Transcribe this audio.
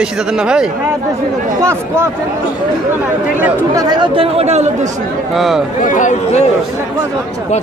দেশি জাতের না ভাই? হ্যাঁ দেশি। কস কস যেগুলা চুটা থাকে ওটা হলো দেশি। হ্যাঁ। এটা কস বাচ্চা।